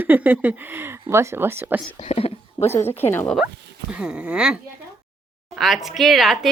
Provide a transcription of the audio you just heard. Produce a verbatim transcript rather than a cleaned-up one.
বসো বসো বসো, বসে বসে খেয়ে নাও বাবা। হ্যাঁ, আজকে রাতে।